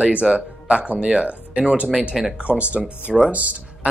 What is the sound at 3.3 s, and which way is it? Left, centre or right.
Speech, right.